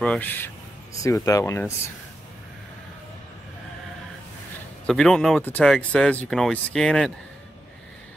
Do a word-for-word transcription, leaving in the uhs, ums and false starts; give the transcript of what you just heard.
Brush. Let's see what that one is. So if you don't know what the tag says, you can always scan it.